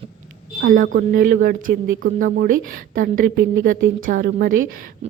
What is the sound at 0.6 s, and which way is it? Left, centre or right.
A woman's voice, right.